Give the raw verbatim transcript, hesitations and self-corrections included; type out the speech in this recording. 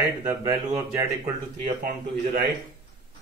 The value of z equal to three upon two is right.